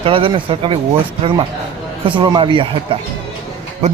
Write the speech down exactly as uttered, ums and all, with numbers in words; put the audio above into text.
તળાજાની સરકારી હોસ્પિટલમાં ખસેડવામાં આવ્યા હતા.